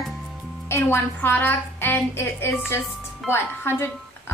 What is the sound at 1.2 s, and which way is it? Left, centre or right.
A woman's voice, left.